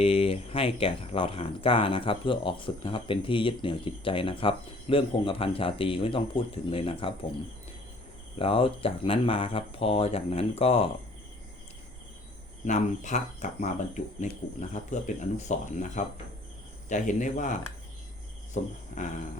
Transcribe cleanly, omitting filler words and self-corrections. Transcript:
ให้แก่เหล่าทหารกล้านะครับ เพื่อออกศึกนะครับเป็นที่ยึดเหนี่ยวจิตใจนะครับ เรื่องคงกระพันชาตรีไม่ต้องพูดถึงเลยนะครับผม แล้วจากนั้นมาครับพอจากนั้นก็ นำพระกลับมาบรรจุในกุนะครับ เพื่อเป็นอนุสรณ์นะครับ จะเห็นได้ว่า